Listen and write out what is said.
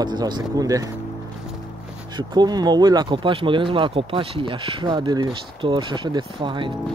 Sau secunde. Și cum mă uit la copaci și mă gândesc la copaci, e așa de liniștitor și așa de fain.